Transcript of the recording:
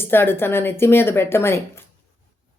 ఇస్తాడు తన నెత్తి మీద పెట్టమని.